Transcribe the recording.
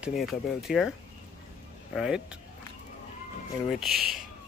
Alternator belt here, right, in which